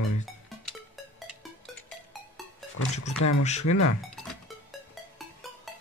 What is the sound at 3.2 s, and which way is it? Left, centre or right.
Speech, left.